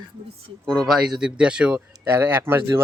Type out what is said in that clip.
কোনো ভাই যদি দেশেও 1 মাস 2 মাস।